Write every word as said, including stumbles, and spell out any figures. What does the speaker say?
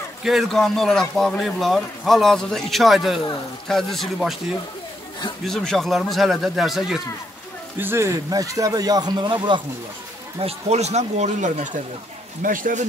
Qeyri-qanuni olaraq bağlayıblar. Hal-hazırda iki aydır tədris ili başlayıb. Bizim uşaqlarımız hələ də dərsə getmir. Bizi məktəbə yaxınlığına buraxmırlar. Məkt- polislə qoruyurlar məktəbi. Məktəbin.